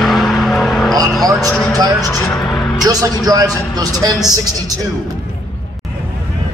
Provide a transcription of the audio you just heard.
On hard street tires, just like he drives it, goes 10.62.